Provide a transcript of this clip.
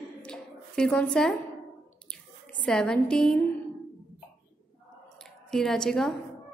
फिर कौन सा है? 17, फिर आ जाएगा।